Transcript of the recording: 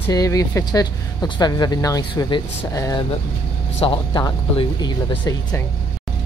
Interior fitted, looks very, very nice with its sort of dark blue e-leather seating.